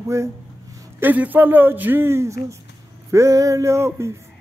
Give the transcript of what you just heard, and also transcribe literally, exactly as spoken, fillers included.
If you follow Jesus, failure will.